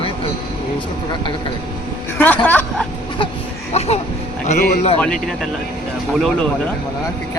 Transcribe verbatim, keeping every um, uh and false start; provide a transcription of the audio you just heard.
उसका काय काय आणि बोललाय. क्वालिटीने त्याला बोलवलं होतं. मला की.